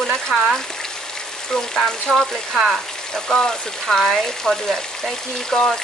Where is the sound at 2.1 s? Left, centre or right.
Centre.